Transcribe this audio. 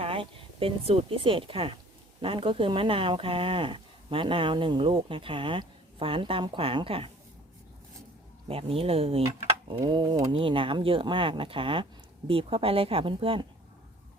เป็นสูตรพิเศษค่ะ นั่นก็คือมะนาวค่ะ มะนาวหนึ่งลูกนะคะ ฝานตามขวางค่ะ แบบนี้เลย โอ้ นี่น้ำเยอะมากนะคะ บีบเข้าไปเลยค่ะเพื่อนๆ